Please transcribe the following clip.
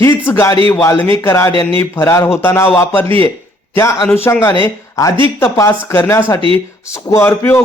हीच गाडी वाल्मिक कराड यांनी फरार होताना वापरली आहे. त्या अनुषंगाने अधिक तपास करण्यासाठी स्कॉर्पिओ.